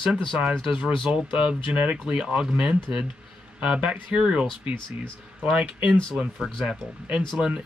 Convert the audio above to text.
Synthesized as a result of genetically augmented bacterial species, like insulin, for example. Insulin